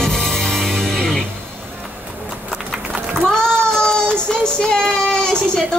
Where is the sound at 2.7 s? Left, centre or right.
Centre.